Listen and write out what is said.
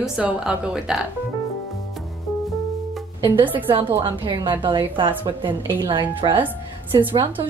So I'll go with that. In this example, I'm pairing my ballet flats with an A-line dress. Since Ramto